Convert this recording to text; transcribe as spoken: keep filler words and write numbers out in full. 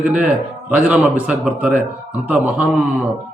ರಾಜೀನಾಮಾ ಬಿಸಾಕ್ ಬರ್ತಾರೆ. ಅಂಥ ಮಹಾನ್.